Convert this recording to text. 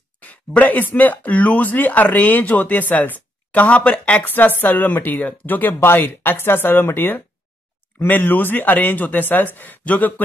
बड़ा इसमें loosely arrange होते हैं सेल्स, कहां पर? Extra cellular material, जो कि बाहर extra cellular material में लूजली अरेंज होते हैं सेल्स, जो कि।